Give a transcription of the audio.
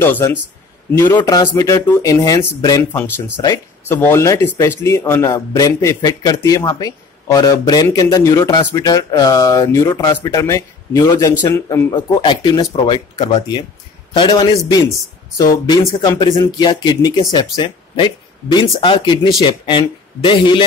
Neurotransmitter to enhance brain functions, right. So walnut specially on brain पे effect करती है वहां पे, और ब्रेन के अंदर न्यूरोट्रांसमीटर में न्यूरो जंक्शन को एक्टिवनेस प्रोवाइड करवाती है। Third one is beans. So beans का कंपैरिजन किया किडनी के शेप से, right. Beans are kidney shape and they heal.